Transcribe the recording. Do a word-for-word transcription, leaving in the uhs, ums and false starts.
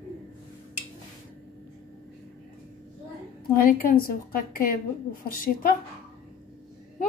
وهاني كنزوق هكايا بالفرشيطه.